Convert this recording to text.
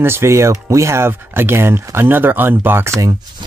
In this video, we have, again, another unboxing.